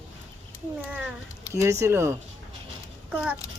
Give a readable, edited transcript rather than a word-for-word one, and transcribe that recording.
না। কি হয়েছিল?